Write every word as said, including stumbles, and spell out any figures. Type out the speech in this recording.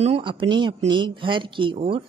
दोनों अपने अपने घर की ओर।